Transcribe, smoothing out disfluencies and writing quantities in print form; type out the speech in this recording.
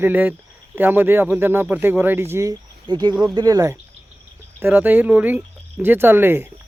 आहेत. त्यामध्ये आपण त्यांना प्रत्येक व्हरायटीची एक एक रोप दिलेला आहे. तर आता हे लोडिंग जे चाललं आहे.